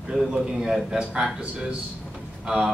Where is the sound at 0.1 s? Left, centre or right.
Centre.